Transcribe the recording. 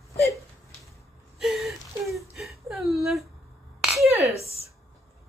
Allah. Cheers.